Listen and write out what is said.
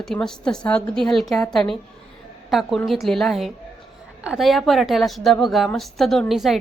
मस्त असा अगदी हलक्या हाताने टाकून घेतलेला आहे. आता या पराठ्याला सुद्धा बघा मस्त दोन्ही साईड.